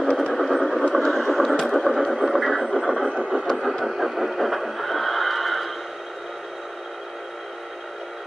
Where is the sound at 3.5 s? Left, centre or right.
Centre.